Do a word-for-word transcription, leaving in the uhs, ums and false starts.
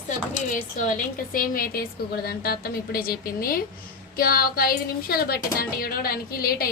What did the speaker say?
సగ్గుబియ్యం వేసుకోవాలి, ఇంకా సేమ్ అయితే వేసుకోకూడదు అంట అత్తమ్మ ఇప్పుడే చెప్పింది. ఇంకా ఒక ఐదు నిమిషాలు పట్టింది అంటే ఉడకడానికి, లేట్.